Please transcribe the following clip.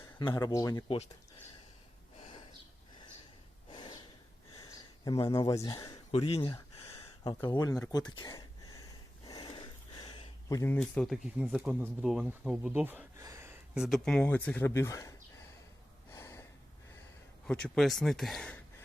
Награбовані кошти. Я маю на увазі куріння, алкоголь, наркотики, будівництво таких незаконно збудованих новобудов за допомогою цих рабів. Хочу пояснити.